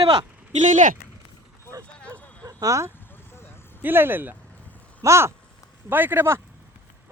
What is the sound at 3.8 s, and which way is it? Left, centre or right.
Speech, right.